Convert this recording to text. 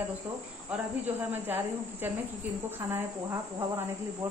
दोस्तों। और अभी जो है मैं जा रही हूँ किचन में, क्योंकि इनको खाना है पोहा। पोहा बनाने के लिए बोल।